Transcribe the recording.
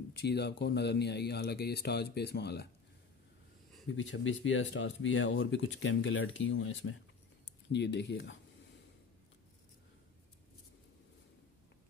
चीज़ आपको नज़र नहीं आएगी। हालांकि ये स्टार्च बेस माल है, BP 26 भी है, स्टार्च भी है, और भी कुछ केमिकल ऐड किए हुए हैं इसमें। ये देखिएगा।